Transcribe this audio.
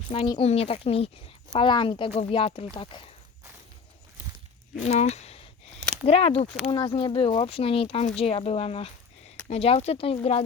Przynajmniej u mnie takimi falami tego wiatru, tak. No. Gradu u nas nie było, przynajmniej tam, gdzie ja byłem na działce, to gradu.